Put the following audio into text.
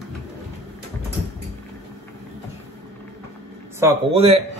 さあ、ここで。